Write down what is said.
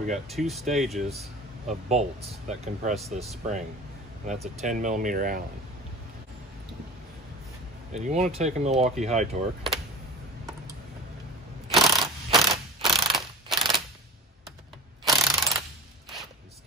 We got two stages of bolts that compress this spring, and that's a 10 millimeter Allen. And you want to take a Milwaukee HiTorque.